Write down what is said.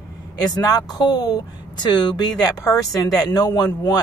It's not cool to be that person that no one wants.